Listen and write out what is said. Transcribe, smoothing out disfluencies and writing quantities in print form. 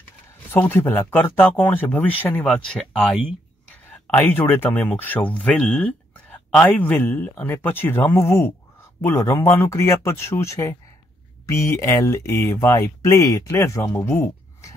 સૌથી પહેલા કર્તા કોણ છે? ભવિષ્યની વાત છે, આઈ. આઈ જોડે તમે મૂકશો will, I will, અને પછી રમવું. બોલો, રમવાનું ક્રિયાપદ શું છે? PLAY, play એટલે રમવું.